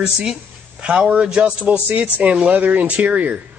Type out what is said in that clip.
Seat, power adjustable seats, and leather interior.